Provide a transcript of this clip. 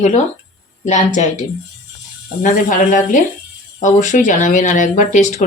হলো lunch item. আপনাদের ভালো লাগলে অবশ্যই জানাবেন আর একবার টেস্ট করে।